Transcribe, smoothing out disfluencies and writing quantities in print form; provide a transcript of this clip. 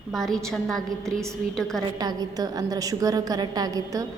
ಭಾರಿ ಚಂದ ಆಗಿತ್ತು ರೀ. ಸ್ವೀಟ್ ಕರೆಕ್ಟ್ ಆಗಿತ್ತು, ಅಂದ್ರೆ ಶುಗರ್ ಕರೆಕ್ಟ್ ಆಗಿತ್ತು.